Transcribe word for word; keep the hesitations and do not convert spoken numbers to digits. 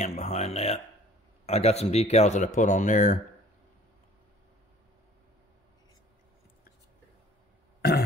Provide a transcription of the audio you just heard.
And behind that, I got some decals that I put on there.